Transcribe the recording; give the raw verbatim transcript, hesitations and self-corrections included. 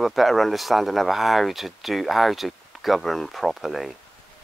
A better understanding of how to do, how to govern properly.